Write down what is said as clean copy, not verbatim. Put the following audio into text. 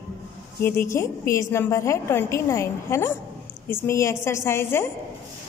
ये देखिए page number है 29 है ना, इसमें ये एक्सरसाइज है।